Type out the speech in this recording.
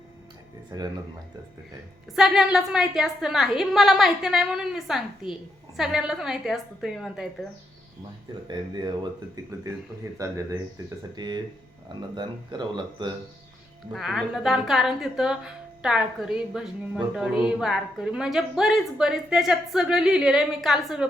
ते सगळ्यांनाच माहित असतं काय. सगळ्यांनाच माहिती असतं नाही, मला माहिती नाही म्हणून मी सांगते. सगळ्यांनाच माहिती असतं तुम्ही म्हणताय तर. माहिती काय, देवाचं तिकडे ते हे चाललेलं आहे, त्याच्यासाठी अन्नदान करावं लागतं. भरपूर अन्नदान, कारण तिथं टाळकरी, भजनी मंडळी, वारकरी, म्हणजे बरेच बरेच त्याच्यात सगळं लिहिलेलं आहे. मी काल सगळं.